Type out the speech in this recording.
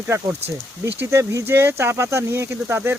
করছে। বৃষ্টিতে ভিজে চা পাতা নিয়ে কিন্তু তাদের।